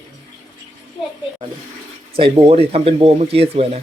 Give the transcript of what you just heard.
ใส่โบว์ดิ ทำเป็นโบว์เมื่อกี้สวยนะ